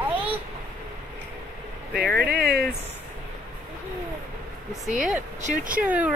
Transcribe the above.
There it is. You see it? Choo-choo.